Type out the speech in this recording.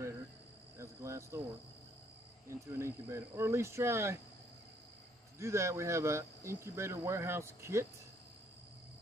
Has a glass door into an incubator, or at least try. To do that, we have an incubator warehouse kit.